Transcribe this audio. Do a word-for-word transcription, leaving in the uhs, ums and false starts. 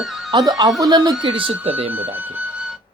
ಅದು ಅವನನ್ನು ಕೆಡಿಸುತ್ತದೆ ಎಂಬುದಾಗಿ.